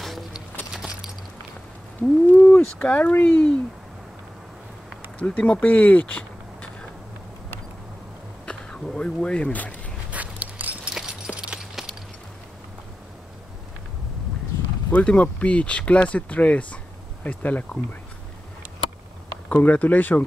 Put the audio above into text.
Scary. El último pitch. Ay, güey, ya me mareé. Último pitch, clase 3. Ahí está la cumbre. Congratulations.